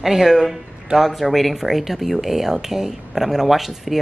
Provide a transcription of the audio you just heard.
Anywho, dogs are waiting for a WALK, but I'm gonna watch this video.